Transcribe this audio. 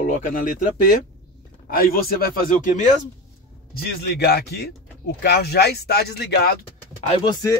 Coloca na letra P. Aí você vai fazer o que mesmo? Desligar aqui. O carro já está desligado. Aí você